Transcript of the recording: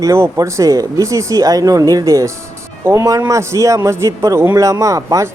લેવો પડશે, બીસીસીઆઈનો નિર્દેશ. ઓમાનમાં શિયા મસ્જિદ પર હુમલામાં પાંચ.